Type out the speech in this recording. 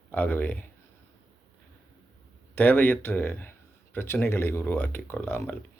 ஆகவே தேவையற்ற பிரச்சனைகளை உருவாக்கி கொள்ளாமல்.